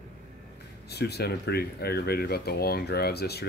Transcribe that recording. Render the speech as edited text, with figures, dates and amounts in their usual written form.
Soup sounded pretty aggravated about the long drives yesterday.